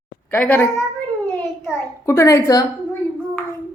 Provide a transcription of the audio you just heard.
काय करायचं? कुठं न्यायचं? बुलबुल.